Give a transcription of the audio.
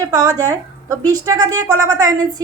পাওয়া যায়। তো 20 টাকা দিয়ে কলা পাতা এনেছি।